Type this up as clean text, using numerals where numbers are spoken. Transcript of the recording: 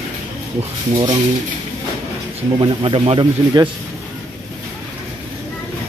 Semua orang, semua banyak madam-madam di sini guys.